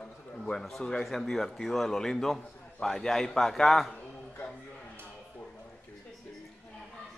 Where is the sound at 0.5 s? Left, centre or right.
Centre.